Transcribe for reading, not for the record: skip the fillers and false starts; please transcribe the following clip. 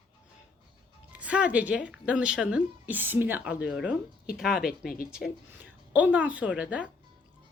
Sadece danışanın ismini alıyorum hitap etmek için. Ondan sonra da.